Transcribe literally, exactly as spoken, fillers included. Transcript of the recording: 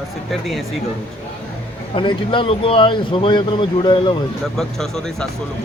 સિત્તેરથી એંસી ઘરો છે. અને કેટલા લોકો આ શોભાયાત્રામાં જોડાયેલા હોય છે? લગભગ છસોથી સાતસો લોકો.